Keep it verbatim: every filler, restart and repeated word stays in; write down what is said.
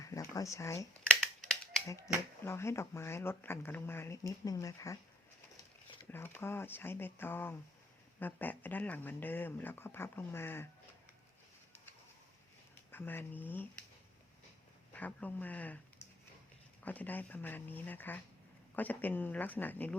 แล้วก็ใช้ แม็กเย็บเราให้ดอกไม้ลดหลั่นกันลงมานิดนึงนะคะ แล้วก็ใช้ใบตอง มาแปะไปด้านหลังเหมือนเดิม แล้วก็พับลงมา ประมาณนี้ พับลงมา ก็จะได้ประมาณนี้นะคะ ก็จะเป็นลักษณะในรูป